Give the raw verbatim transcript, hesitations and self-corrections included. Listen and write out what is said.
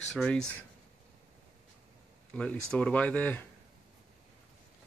Threes neatly stored away there.